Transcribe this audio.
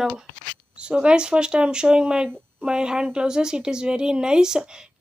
So guys, first I am showing my hand gloves. It is very nice.